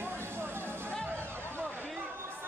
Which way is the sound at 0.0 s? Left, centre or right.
Right.